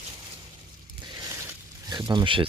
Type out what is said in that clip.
Chyba mszyce.